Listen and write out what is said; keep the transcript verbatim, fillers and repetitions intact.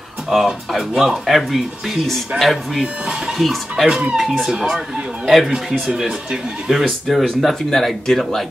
Um, I loved every piece, every piece, every piece of this, every piece of this. There is, there is nothing that I didn't like.